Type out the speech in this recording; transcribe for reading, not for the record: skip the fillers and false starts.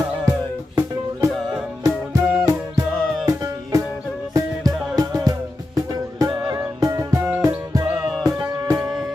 করলাম বনবাসী ও জোছনা, করলাম বনবাসী।